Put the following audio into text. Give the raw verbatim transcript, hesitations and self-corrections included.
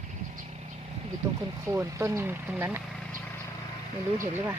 อยู่ตรงโคนๆต้นตรงนั้นอะ ไม่รู้เห็นหรือเปล่า